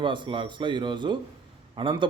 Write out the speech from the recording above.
శ్రీనివాస్ వ్లాగ్స్లో ఈరోజు అనంత.